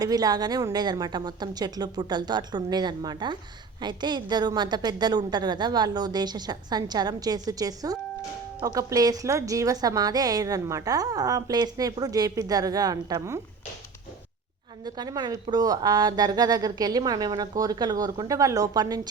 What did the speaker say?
అడవి లాగానే ఉండేదన్నమాట. మొత్తం చెట్లు పుట్టలతో అట్లా ఉండేదన్నమాట. అయితే ఇద్దరు మత పెద్దలు ఉంటారు కదా, వాళ్ళు దేశ సంచారం చేస్తూ చేస్తూ ఒక ప్లేస్లో జీవ సమాధి అయ్యారనమాట. ఆ ప్లేస్ని ఇప్పుడు జేపీ దర్గా అంటాము. అందుకని మనం ఇప్పుడు ఆ దర్గా దగ్గరికి వెళ్ళి మనం ఏమైనా కోరికలు కోరుకుంటే వాళ్ళు లోపల నుంచి.